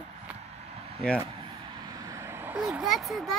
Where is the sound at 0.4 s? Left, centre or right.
Right.